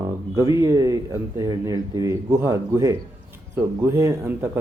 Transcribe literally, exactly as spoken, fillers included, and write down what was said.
ಗವಿ ಅಂತ ಹೇಳಿ ಹೇಳ್ತೀವಿ, ಗುಹಾ ಗುಹೆ. ಸೊ ಗುಹೆ ಅಂತಕ್ಕಂಥ.